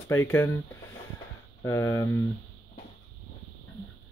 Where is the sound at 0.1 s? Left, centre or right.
Centre.